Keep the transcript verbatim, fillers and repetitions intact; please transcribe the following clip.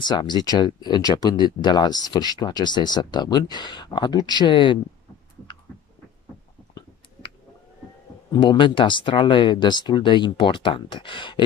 Am zice, începând de la sfârșitul acestei săptămâni, aduce momente astrale destul de importante.